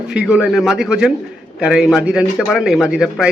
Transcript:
Figo লাইনের মাদি খোঁজেন তারা এই মাদিটা নিতে পারেন। এই মাদিটার প্রাইস।